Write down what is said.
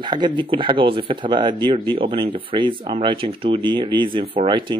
الحاجات دي كل حاجة وظيفتها بقى. Dear دي opening phrase، I'm writing to دي reason for writing.